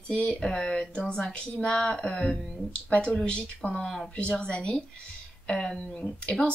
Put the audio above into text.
Dans un climat pathologique pendant plusieurs années, et ben on